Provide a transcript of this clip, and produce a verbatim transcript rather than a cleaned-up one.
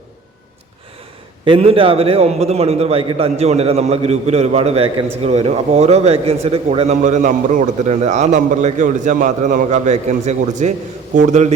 എന്നും രാവിലെ ഒമ്പത് മണി മുതൽ വൈകിട്ട് അഞ്ച് മണി വരെ നമ്മളെ ഗ്രൂപ്പിൽ ഒരുപാട് വേക്കൻസികൾ വരും. അപ്പോൾ ഓരോ വേക്കൻസിയുടെ കൂടെ നമ്മളൊരു നമ്പർ കൊടുത്തിട്ടുണ്ട്. ആ നമ്പറിലേക്ക് വിളിച്ചാൽ മാത്രമേ നമുക്ക് ആ വേക്കൻസിയെ കുറിച്ച് കൂടുതൽ.